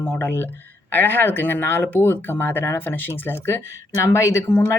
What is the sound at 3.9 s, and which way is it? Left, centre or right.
Speech, left.